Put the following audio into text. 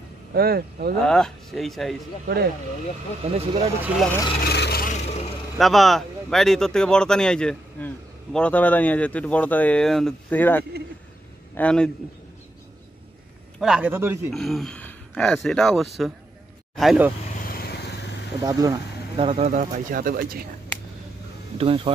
সেই সাইজ করে সুতরা একটু ছিললাম। লাফা বাইরে তোর থেকে বড়টা নিয়ে আইছে, বড়টা বেদা নিয়ে আইছে, তুই একটু বড়টা রাখ। এখন আগে তো ধরেছি। হ্যাঁ সেটা অবশ্য। খাইলো বাঁধলো না, দাঁড়া দাঁড়া দাঁড়া, পাইছি হাতে পাইছি একটুখানি।